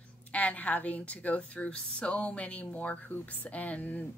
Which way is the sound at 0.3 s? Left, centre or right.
Left.